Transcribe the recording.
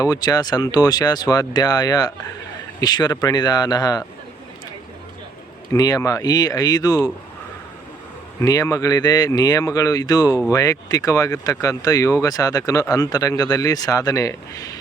ಶೌಚ, ಸಂತೋಷ, ಸ್ವಾಧ್ಯಾಯ, ಈಶ್ವರ ಪ್ರಣಿಧಾನ, ನಿಯಮ. ಈ ಐದು ನಿಯಮಗಳಿದೆ. ನಿಯಮಗಳು ಇದು ವೈಯಕ್ತಿಕವಾಗಿರ್ತಕ್ಕಂಥ ಯೋಗ ಸಾಧಕನು ಅಂತರಂಗದಲ್ಲಿ ಸಾಧನೆ.